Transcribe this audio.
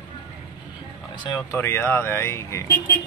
A veces hay autoridades ahí que...